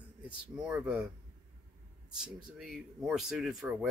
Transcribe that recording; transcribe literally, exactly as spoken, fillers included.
It's more of a, it seems to be more suited for a